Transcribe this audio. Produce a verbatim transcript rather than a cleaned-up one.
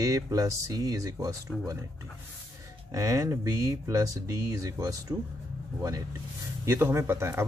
A plus C is equals to one eighty and B plus D is equals to one eighty, ये तो हमें पता है। अब।